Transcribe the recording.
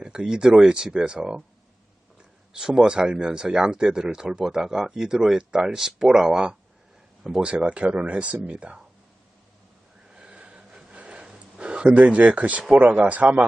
그 이드로의 집에서 숨어 살면서 양떼들을 돌보다가 이드로의 딸 십보라와 모세가 결혼을 했습니다. 근데 이제 그 십보라가 사망.